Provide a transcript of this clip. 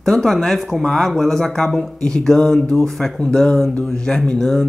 Tanto a neve como a água, elas acabam irrigando, fecundando, germinando.